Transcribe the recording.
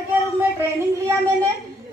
के रूप में ट्रेनिंग लिया मैंने।